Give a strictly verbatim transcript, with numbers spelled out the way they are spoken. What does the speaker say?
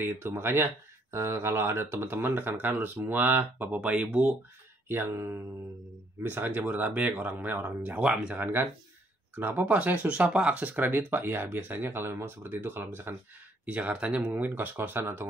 Itu makanya eh, kalau ada teman-teman, rekan-rekan lu semua, bapak-bapak, ibu yang misalkan Jabodetabek, orang orang Jawa misalkan kan, kenapa Pak saya susah Pak akses kredit Pak? Ya biasanya kalau memang seperti itu, kalau misalkan di Jakartanya mungkin kos-kosan atau.